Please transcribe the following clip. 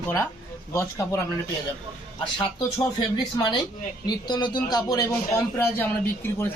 করা গজ কাপড় আপনারা পেয়ে যাবেন। আর 706 ফেব্রিক্স মানেই নিত্য নতুন কাপড় এবং কম প্রাইসে আমরা বিক্রি করে।